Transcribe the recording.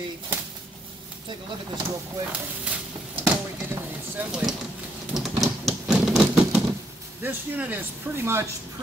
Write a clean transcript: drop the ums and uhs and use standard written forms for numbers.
Take a look at this real quick before we get into the assembly. This unit is pretty much